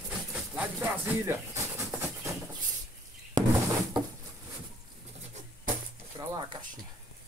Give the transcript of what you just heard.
Lá de Brasília. Pra lá a caixinha.